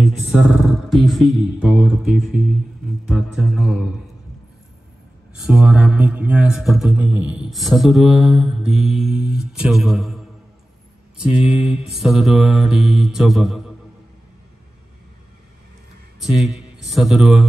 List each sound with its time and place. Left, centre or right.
0.0 s mantra: centre
5.4 s mantra: centre
16.3 s mantra: centre